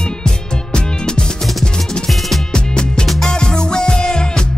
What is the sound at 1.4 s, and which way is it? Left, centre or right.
Music, centre.